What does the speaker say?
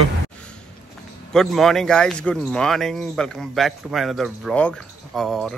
Good morning guys, good morning, welcome back to my another vlog. और